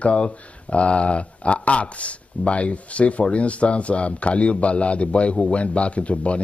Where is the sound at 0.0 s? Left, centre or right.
Left.